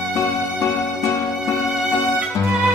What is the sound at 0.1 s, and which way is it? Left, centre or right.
Music, left.